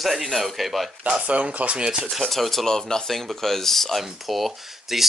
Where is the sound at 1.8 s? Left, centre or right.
Centre.